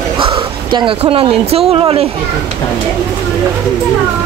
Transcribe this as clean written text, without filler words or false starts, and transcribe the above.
Chẳng cái con nó nhìn chú lo đi.